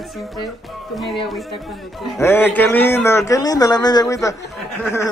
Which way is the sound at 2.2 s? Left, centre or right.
Centre.